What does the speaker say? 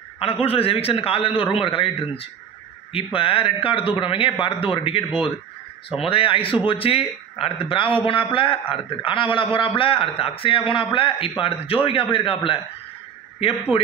ஆனால் cool Suresh eviction காலிலேருந்து ஒரு rumour கலக்கிட்டு இருந்துச்சு. இப்போ ரெட் கார்டு தூக்குறவங்க இப்போ அடுத்து ஒரு டிக்கெட் போகுது. ஸோ முதல் ஐஸு போச்சு, அடுத்து பிராவோ போனாப்புல, அடுத்து கானாபாலா போகிறாப்புல, அடுத்து அக்ஷயா போனாப்புல, இப்போ அடுத்து ஜோவிகா போயிருக்காப்புல. எப்படி?